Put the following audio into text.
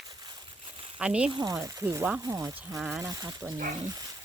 อันนี้ห่อถือว่าห่อช้านะคะตัวนี้